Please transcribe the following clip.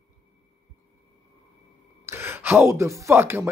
How the fuck am I